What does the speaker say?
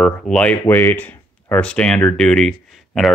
Lightweight, our standard duty, and our